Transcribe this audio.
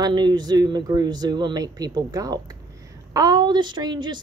My new zoo, McGrew Zoo, will make people gawk. All the strangest